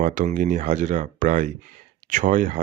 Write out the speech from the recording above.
মাতঙ্গিনী হাজরা প্রায় 6।